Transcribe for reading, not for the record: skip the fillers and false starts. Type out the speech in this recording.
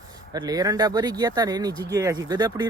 એટલે એરંડા બરી ગયા હતા ને એની જગ્યાએ હજી ગદપડી.